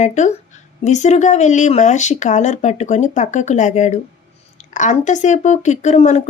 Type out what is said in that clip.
అన్నట్టు విసురుగా వెళ్ళి మహర్షి కాలర్ పట్టుకొని పక్కకు లాగాడు. అంతసేపు కిక్కురు.